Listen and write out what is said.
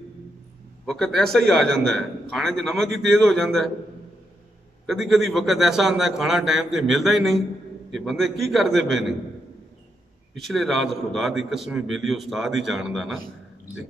وقت ایسا ہی آ جاندا ہے، کھانے چ نمک ہی تیز ہو جاندا ہے۔ کدی کدی وقت ایسا آندا ہے، کھانا ٹائم تے ملدا ہی نہیں کہ بندے کی کردے پئے نیں۔ پچھلے راز خدا دی قسم بیلیو استاد ہی جاندا نا۔ تے۔